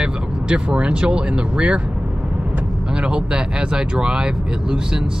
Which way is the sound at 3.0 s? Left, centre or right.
Right.